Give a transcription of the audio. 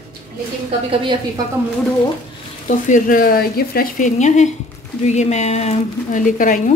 लेकिन कभी कभी अफीफा का मूड हो तो फिर ये फ्रेश फेनियाँ हैं जो ये मैं लेकर आई हूँ।